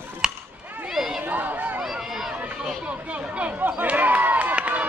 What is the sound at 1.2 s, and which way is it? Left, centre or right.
Speech, right.